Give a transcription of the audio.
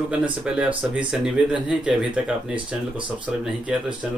करने से पहले आप सभी से निवेदन है कि अभी तक आपने इस चैनल को सब्सक्राइब नहीं किया तो इस चैनल।